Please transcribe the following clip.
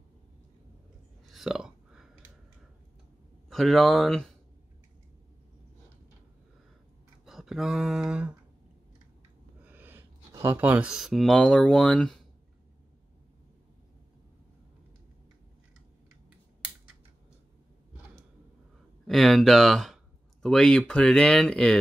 So, put it on, pop it on, pop on a smaller one. And the way you put it in